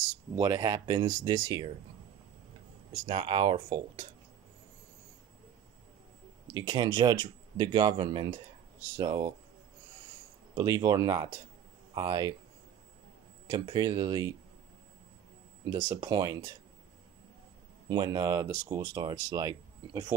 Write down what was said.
What happens this year. It's not our fault. You can't judge the government, so believe it or not, I completely disappoint when the school starts. Like before.